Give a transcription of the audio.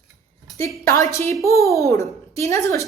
तिखटाची पूड. तीनच गोष्टी.